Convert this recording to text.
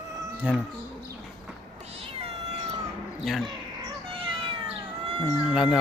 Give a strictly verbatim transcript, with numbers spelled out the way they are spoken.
Yan o. Yan. Ang alaga.